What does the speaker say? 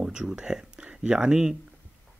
मौजूद है। यानी।